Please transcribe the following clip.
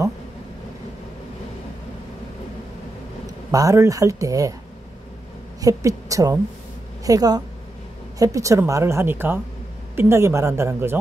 말을 할 때 햇빛처럼, 해가 햇빛처럼 말을 하니까 빛나게 말한다는 거죠.